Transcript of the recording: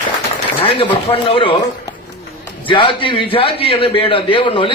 ಹ್ಯಾಂಗ ಬಸವಣ್ಣವರು ಜಾತಿ ವಿಜಾತಿಯನ್ನು ಬೇಡ ದೇವನೊಲಿ.